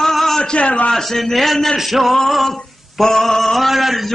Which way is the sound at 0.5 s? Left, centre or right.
Left.